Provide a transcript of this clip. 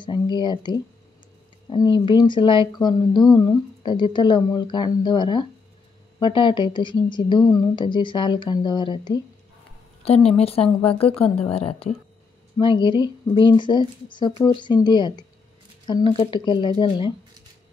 घेयाती आनी बीन्स लायक करून धुवन ताजे तलो मूळ काडून दवरा. बटाटे तशींच धुवन ताजी साल काडून दवराती. तरणी मिरसांग बाग करून दवराती. मागीर बीन्स सपूर शिंदियाती, सन्न कट केल्ले जालें.